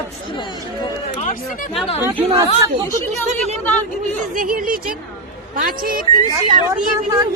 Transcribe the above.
Arsin'e kadar. Koku dursa bile bu bizi zehirleyecek. Bahçeye ektiğimiz şeyi arı yiyebiliyor.